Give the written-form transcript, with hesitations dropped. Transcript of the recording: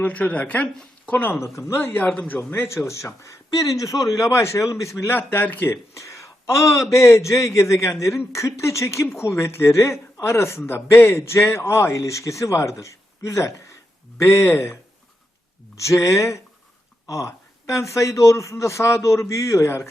Çözerken konu anlatımına yardımcı olmaya çalışacağım. Birinci soruyla başlayalım. Bismillah der ki A, B, C gezegenlerin kütle çekim kuvvetleri arasında B, C, A ilişkisi vardır. Güzel. B, C, A. Ben sayı doğrusunda sağa doğru büyüyor ya.